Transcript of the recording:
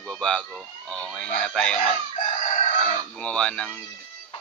Nagbabago. O, ngayon nga tayo gumawa ng